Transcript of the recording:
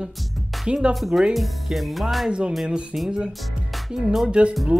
Kind of Grey, que é mais ou menos cinza, e No Just Blue.